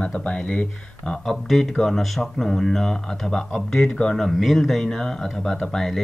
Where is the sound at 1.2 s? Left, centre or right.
Centre.